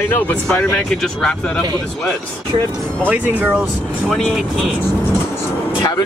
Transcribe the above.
I know, but Spider-Man can just wrap that up with his webs. Trip, boys and girls, 2018. Cabin.